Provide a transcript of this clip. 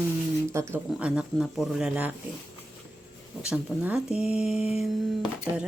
Tatlo kong anak na puro lalaki. Buksan po natin. Tara.